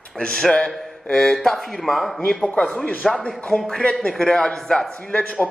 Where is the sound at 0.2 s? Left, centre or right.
Left.